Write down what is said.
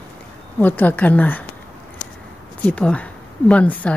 Вот так она, типа бонсай.